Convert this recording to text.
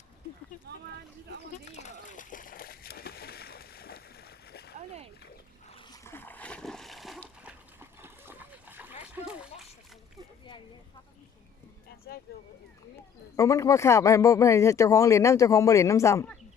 Mama, er zitten allemaal dingen in mijn ogen. Oh nee. Maar het is wel lastig, want ja, je gaat ook niet zo. En zij wilde een commitment. โอ้ มันมาคาบให้ บ่ให้เจ้าของเล่นนำ เจ้าของบ่เล่นนำซ้ำ